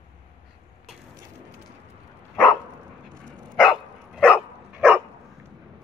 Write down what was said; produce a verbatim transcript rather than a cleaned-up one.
(no speech)